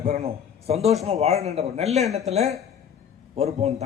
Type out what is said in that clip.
பெறணும், சந்தோஷமா வாழணுன்ற ஒரு நல்ல எண்ணத்துல ஒரு பவுன்.